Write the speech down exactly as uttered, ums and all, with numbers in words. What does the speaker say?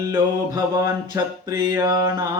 ഭവാൻ ക്ഷത്രിയാണാ.